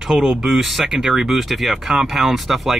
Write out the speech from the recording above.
Total boost, secondary boost if you have compound, stuff like